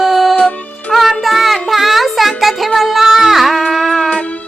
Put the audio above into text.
อ้อมด้านท้าวสักกเทวราช